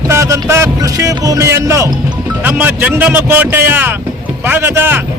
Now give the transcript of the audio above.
ಆದಂಥ ಕೃಷಿ ಭೂಮಿಯನ್ನು ನಮ್ಮ ಜಂಗಮಕೋಟೆಯ ಭಾಗದ.